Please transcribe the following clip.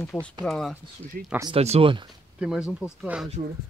Um poço pra lá. Nossa, tá de zoando. Tem mais um poço pra lá, juro.